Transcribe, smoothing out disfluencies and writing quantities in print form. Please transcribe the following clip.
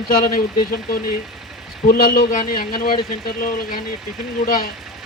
ఉంచాలనే ఉద్దేశంతో స్కూళ్ళల్లో కానీ అంగన్వాడీ సెంటర్లో కానీ టిఫిన్ కూడా.